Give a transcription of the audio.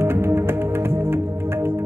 (no speech)